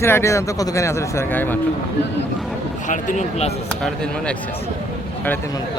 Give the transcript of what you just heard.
Idea জানতো কতখানি আছে স্যার গায়ে মাংস? 3.5 মণ প্লাস আছে। 3.5 মণ এক্সেস, 3.5 মণ।